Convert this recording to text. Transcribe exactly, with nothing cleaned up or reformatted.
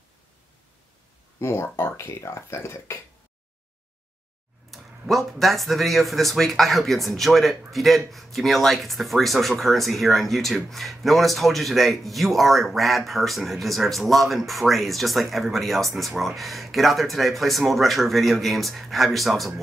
More arcade authentic. Well, that's the video for this week. I hope you enjoyed it. If you did, give me a like. It's the free social currency here on YouTube. If no one has told you today, you are a rad person who deserves love and praise just like everybody else in this world. Get out there today, play some old retro video games, and have yourselves a